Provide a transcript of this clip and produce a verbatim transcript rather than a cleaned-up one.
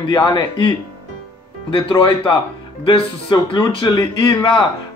Indijane i Detroita, gde su se uključili i na